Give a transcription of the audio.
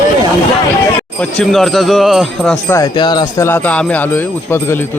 पश्चिम द्वारचा जो रस्ता आहे त्या रस्त्याला आता आम्ही आलो आहे उत्पात गलीतून.